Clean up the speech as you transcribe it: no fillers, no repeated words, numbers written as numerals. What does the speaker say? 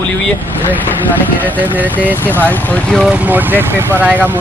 बोली हुई है। वाले कह रहे थे मेरे देश के भाई फौजियों मॉडरेट पेपर आएगा।